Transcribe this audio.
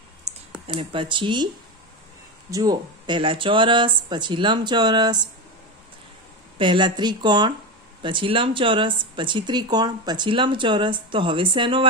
અને પછી જુઓ, પહેલા ચોરસ, પછી લંબચોરસ, પહેલા ત્રિકોણ, પછી લંબચોરસ, પછી ત્રિકોણ, પછી લંબચોરસ. તો હવે શેનો?